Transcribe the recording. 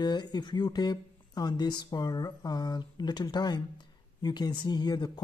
If you tap on this for a little time, you can see here the